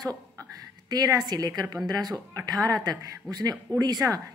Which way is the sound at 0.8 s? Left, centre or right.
Right.